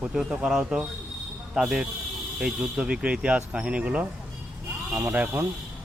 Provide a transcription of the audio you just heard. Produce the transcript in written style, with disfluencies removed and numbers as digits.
প্রতিহত করা হতো, তাদের এই যুদ্ধ বিগ্রহ ইতিহাস কাহিনীগুলো আমরা এখন।